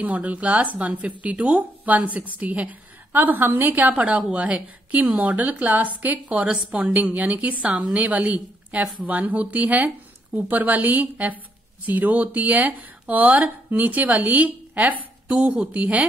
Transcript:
Modal class 150 to 160 है। अब हमने क्या पढ़ा हुआ है कि मॉडल क्लास के कॉरस्पॉन्डिंग यानी कि सामने वाली F1 होती है, ऊपर वाली F0 होती है और नीचे वाली F2 होती है।